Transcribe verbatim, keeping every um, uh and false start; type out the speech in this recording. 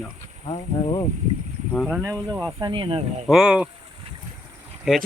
हा हो. हा. प्रणय बोलतो वासानी येणार भाई. हो.